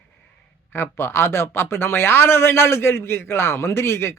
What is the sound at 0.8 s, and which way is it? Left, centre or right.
Speech, left.